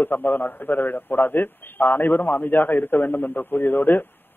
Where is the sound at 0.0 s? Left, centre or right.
Left.